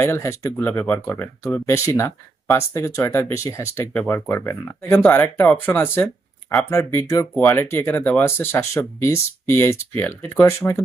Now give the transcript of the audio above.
Viral হ্যাশট্যাগুলো ব্যবহার করবেন, তবে বেশি না, 5 থেকে 6টার বেশি হ্যাশট্যাগ ব্যবহার করবেন না। কিন্তু আরেকটা অপশন আছে, আপনার ভিডিওর কোয়ালিটি এখানে দেওয়া আছে 720 PHPL। Edit করার সময় কিন্তু।